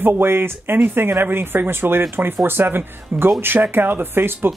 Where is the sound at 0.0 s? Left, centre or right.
Right.